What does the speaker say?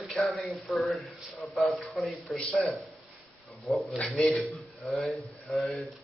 Accounting for about 20% of what was needed. I